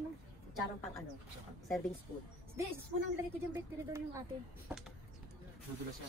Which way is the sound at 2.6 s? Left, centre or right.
Centre.